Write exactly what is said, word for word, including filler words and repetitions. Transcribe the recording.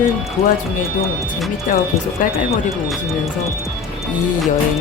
그 와중에도 재밌다고 계속 깔깔거리고 웃으면서 이 여행.